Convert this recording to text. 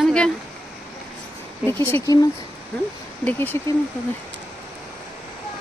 Dikishi kima. Dikishi kima.